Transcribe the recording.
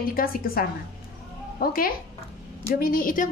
Indikasi ke sana. Oke? Gemini, itu yang